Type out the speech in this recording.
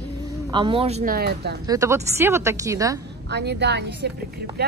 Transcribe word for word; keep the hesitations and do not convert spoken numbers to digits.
А можно это... Это вот все вот такие, да? Они, да, они все прикрепляют.